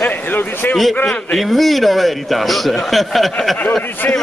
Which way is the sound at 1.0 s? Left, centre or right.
Centre.